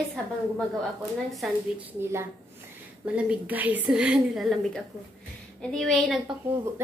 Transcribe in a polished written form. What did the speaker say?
Habang gumagawa ako ng sandwich nila. Malamig, guys. Nilalamig ako. Anyway, nagpakulo.